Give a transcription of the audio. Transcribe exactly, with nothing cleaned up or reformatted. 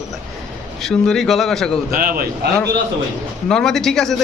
সুন্দরী গলা কষা কবুতর। হ্যাঁ ভাই, আরেক জোড়া আছে ভাই। নর্মাদি ঠিক আছে।